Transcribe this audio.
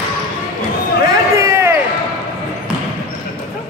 Randy!